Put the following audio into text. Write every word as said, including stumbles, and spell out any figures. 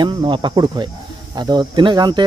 ᱱᱚᱣᱟ ᱯᱟᱹᱠᱩᱲ ᱠᱷᱚᱡ। ᱟᱫᱚ ᱛᱤᱱᱟᱹᱜ ᱜᱟᱱᱛᱮ।